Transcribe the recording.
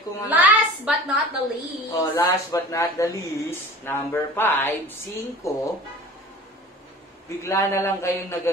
Kung ano. Last but not the least. Oh, last but not the least, number 5, 5, bigla na lang kayong